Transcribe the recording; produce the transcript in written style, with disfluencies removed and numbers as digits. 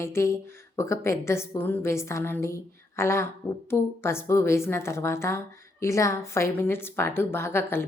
అయితే ఒక పెద్ద స్పూన్ వేస్తానండి. అలా ఉప్పు పసుపు వేసిన తర్వాత ఇలా 5 మినిట్స్ పాటు బాగా కలిపి.